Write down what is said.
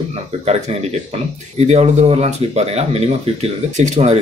நமக்கு correction indicate பண்ணும். இது எவ்வளோ தூரம் வரலாம்னு சொல்லி பார்த்தீங்கன்னா மினிமம் 50லேருந்து 61.